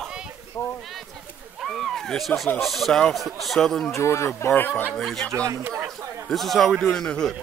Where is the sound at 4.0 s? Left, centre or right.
Left.